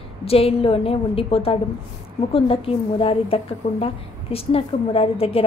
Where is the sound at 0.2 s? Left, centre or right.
Left.